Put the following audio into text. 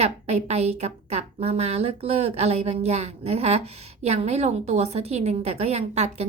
ไปไปกลับกลับมามาเลิกเลิกอะไรบางอย่างนะคะ ยังไม่ลงตัวสักทีหนึ่งแต่ก็ยังตัดกัน